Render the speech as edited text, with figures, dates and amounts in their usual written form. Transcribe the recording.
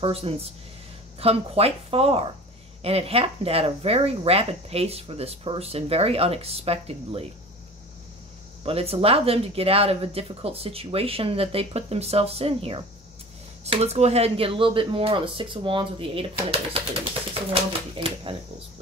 Person's come quite far, and it happened at a very rapid pace for this person, very unexpectedly. But it's allowed them to get out of a difficult situation that they put themselves in here. So let's go ahead and get a little bit more on the Six of Wands with the Eight of Pentacles, please. Six of Wands with the Eight of Pentacles, please.